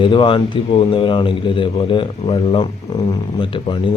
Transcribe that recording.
ഏത് വാഹനത്തിൽ പോകുന്നവരാണെങ്കിലും ഇതേപോലെ വെള്ളം മറ്റേ പണി.